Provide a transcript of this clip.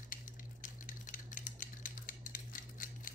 (no speech)